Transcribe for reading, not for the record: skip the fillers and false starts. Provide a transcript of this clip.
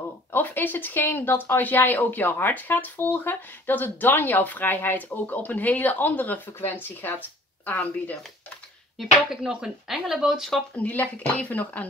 Of is het geen dat als jij ook jouw hart gaat volgen, dat het dan jouw vrijheid ook op een hele andere frequentie gaat aanbieden? Nu pak ik nog een engelenboodschap en die leg ik even nog aan.